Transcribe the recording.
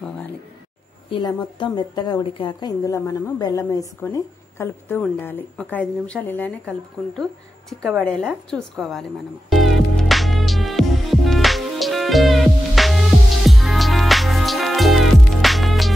ఇలా మొత్తం మెత్తగా ఉడికాక ఇందులో మనము బెల్లం వేసుకొని కలుపుతూ ఉండాలి. ఒక 5 నిమిషాలు ఇలానే కలుపుకుంటూ చిక్కబడేలా చూసుకోవాలి మనము.